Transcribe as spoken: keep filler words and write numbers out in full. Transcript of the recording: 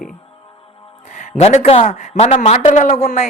గనుక మన మాటలు ఎలాగున్నాయి?